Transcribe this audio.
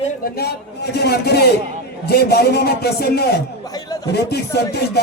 धन्यवाद. मानकरी जय बाळूमामा प्रसन्न ऋतिक संतोष.